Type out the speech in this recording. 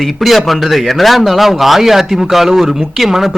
இப்படியா பண்றது? என்னதான் இருந்தாலும் அவங்க அஇஅதிமுக ஒரு முக்கியமான